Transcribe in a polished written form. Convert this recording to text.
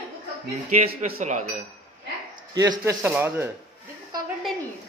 के स्पेशल आज है? के स्पेशल आज है? दीपू का बर्थडे नहीं है।